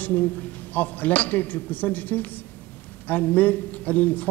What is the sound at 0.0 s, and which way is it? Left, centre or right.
A man's voice, left.